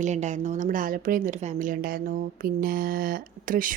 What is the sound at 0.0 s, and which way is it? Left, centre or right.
A woman's voice, right.